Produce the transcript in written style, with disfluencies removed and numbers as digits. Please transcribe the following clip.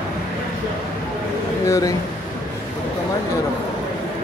Maneiro, hein? Tá maneiro, mano.